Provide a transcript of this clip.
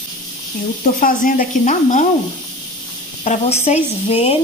Eu tô fazendo aqui na mão pra vocês verem.